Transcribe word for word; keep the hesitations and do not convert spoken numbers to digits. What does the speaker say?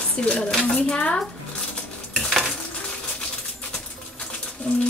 Let's see what other one we have.